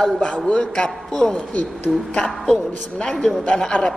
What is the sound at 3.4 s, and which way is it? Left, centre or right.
Speech, left.